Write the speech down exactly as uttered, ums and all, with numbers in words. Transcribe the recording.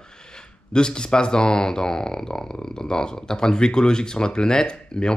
de ce qui se passe dans, dans, dans, dans, d'un point de vue écologique sur notre planète. Mais en